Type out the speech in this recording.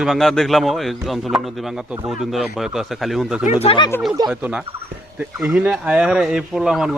ভাঙ্গা দেখলাম, এই অঞ্চলের নদী ভাঙ্গা তো বহুদিন ধরে অব্যাহত আছে, খালি শুনতেছি নদী ভাঙ্গা হয়তো না। তো এইখানে আয়াহারে এই পোলামান।